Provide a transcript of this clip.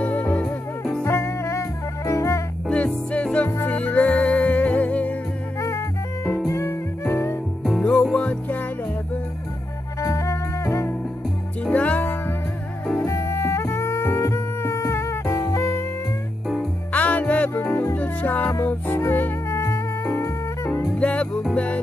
This is a feeling no one can ever deny. I never knew the charm of spring, never met.